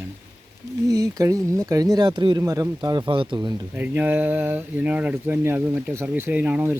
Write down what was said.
ഈ കഴിഞ്ഞ രാത്രി ഒരു മരം താഴെ ഭാഗത്ത് വീണ്ടു. കഴിഞ്ഞ ഇതിനോടടുത്ത് തന്നെ അത് മറ്റേ സർവീസ് ലൈനാണോ എന്നൊരു.